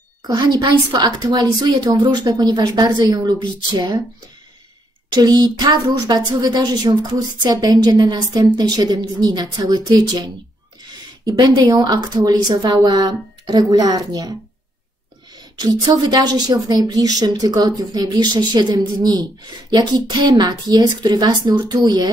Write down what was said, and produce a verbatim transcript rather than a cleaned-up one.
Kochani Państwo, aktualizuję tą wróżbę, ponieważ bardzo ją lubicie. Czyli ta wróżba, co wydarzy się wkrótce, będzie na następne siedem dni, na cały tydzień. I będę ją aktualizowała regularnie. Czyli co wydarzy się w najbliższym tygodniu, w najbliższe siedem dni. Jaki temat jest, który Was nurtuje.